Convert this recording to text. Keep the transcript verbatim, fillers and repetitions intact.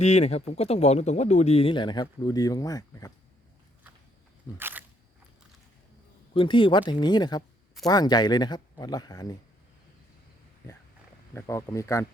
ดีนะครับ ผมก็ต้องบอกตรงๆว่าดูดีนี่แหละนะครับ ดูดีมากๆนะครับ อืม พื้นที่วัดแห่งนี้นะครับ กว้างใหญ่เลยนะครับ วัดละหารนี่ เนี่ย แล้วก็มีการ